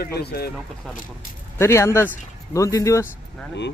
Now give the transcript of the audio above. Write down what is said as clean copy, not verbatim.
तरी अंदाज 2-3 दिवस.